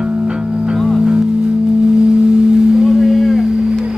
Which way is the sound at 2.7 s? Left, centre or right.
Centre.